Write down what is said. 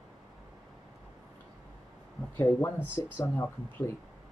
Okay, 1 and 6 are now complete.